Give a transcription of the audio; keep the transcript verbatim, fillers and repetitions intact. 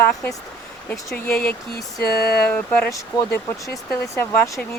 Захист, якщо є якісь перешкоди, почистилися, ваше місце.